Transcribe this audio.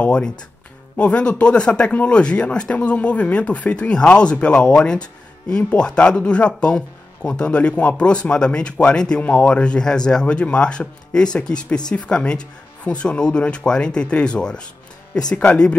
Orient. Movendo toda essa tecnologia, nós temos um movimento feito in-house pela Orient e importado do Japão, contando ali com aproximadamente 41 horas de reserva de marcha. Esse aqui especificamente funcionou durante 43 horas. Esse calibre